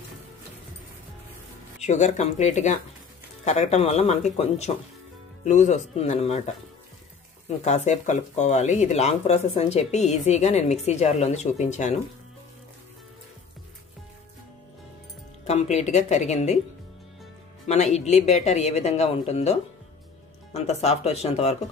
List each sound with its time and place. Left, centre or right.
1.8 s speech: left
15.4 s speech: left
17.9 s speech: left